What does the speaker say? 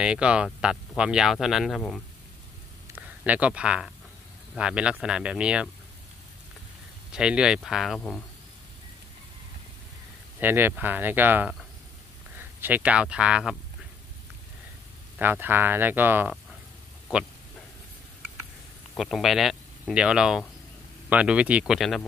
นก็ตัดความยาวเท่านั้นครับผม แล้วก็ผ่า เป็นลักษณะแบบนี้ครับ ใช้เลื่อยผ่าครับผม ใช้เลื่อยผ่าแล้วก็ ใช้กาวทาครับ กาวทาแล้วก็ กดลงไปแล้ว เดี๋ยวเรา มาดูวิธีกดกันนะผม